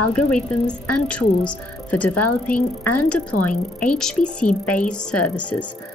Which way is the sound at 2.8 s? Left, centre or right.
Left.